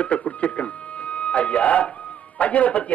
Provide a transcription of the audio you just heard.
குடிச்சிருக்கான். ஐயா, பையனை பத்தி.